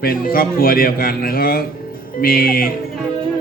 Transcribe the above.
เป็นครอบครัวเดียวกันแล้วก็มี